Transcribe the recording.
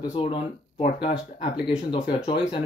Episode on podcast applications of your choice. And